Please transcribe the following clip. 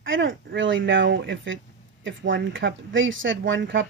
I don't really know if one cup, they said 1 cup.